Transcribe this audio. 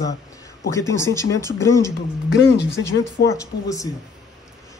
Porque tem um sentimento grande, grande, um sentimento forte por você.